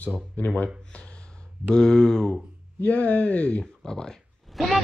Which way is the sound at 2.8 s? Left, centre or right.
Left.